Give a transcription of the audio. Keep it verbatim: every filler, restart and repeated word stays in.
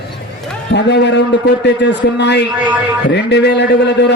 పదవ రౌండ్ పూర్తి చేసుకున్నాయి. రెండు వేల అడుగుల దూరం.